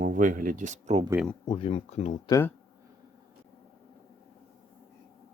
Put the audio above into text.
Вигляді спробуємо увімкнути.